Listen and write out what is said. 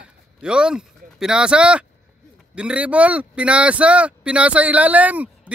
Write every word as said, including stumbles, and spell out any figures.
Yun, pinasa. Dinribble, pinasa, pinasa ilalim.